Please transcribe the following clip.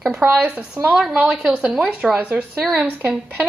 Comprised of smaller molecules than moisturizers, serums can penetrate